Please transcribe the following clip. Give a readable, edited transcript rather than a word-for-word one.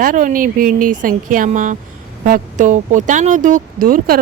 હજારોની ભીડની સંખ્યામાં ભક્તો પોતાનું દુઃખ દૂર કરવા.